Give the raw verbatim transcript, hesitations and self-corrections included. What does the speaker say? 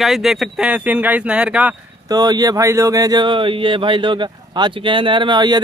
Guys देख सकते हैं सीन गाइस नहर का। तो ये भाई लोग हैं जो ये भाई लोग आ चुके हैं नहर में और ये।